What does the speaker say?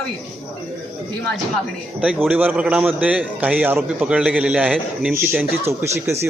ही माझी मागणी आहे. ताई, गोळीबार प्रकरणामध्ये काही आरोपी पकडले गेलेले आहेत. नेमकी त्यांची चौकशी कशी?